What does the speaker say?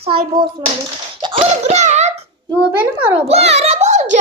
Sahibi olsun hadi. Ya onu bırak. Yo, benim araba. Bu araba olacak.